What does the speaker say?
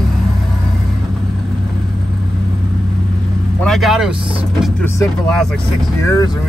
When I got it, it was sitting for the last like 6 years, and